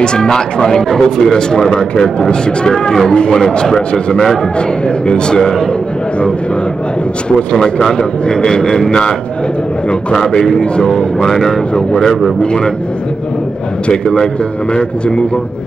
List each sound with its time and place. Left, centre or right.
0.0 s speech: left
2.1 s speech: left
4.6 s speech: left
7.2 s speech: left
10.1 s speech: left
10.6 s speech: left
11.2 s speech: centre
11.7 s speech: left
14.0 s speech: left